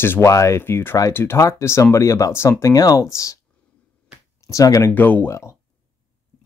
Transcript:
This is why if you try to talk to somebody about something else, it's not going to go well.